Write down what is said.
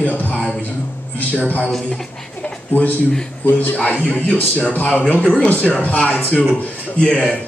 A pie, would you share a pie with me? You'll share a pie with me? Okay, we're gonna share a pie too. Yeah.